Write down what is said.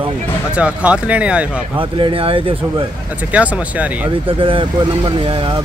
अच्छा, खाद लेने आए हो आप? खाद लेने आए थे सुबह। अच्छा, क्या समस्या आ रही है? अभी तक कोई नंबर नहीं आया।